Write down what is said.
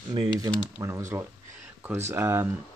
moving when I was like, because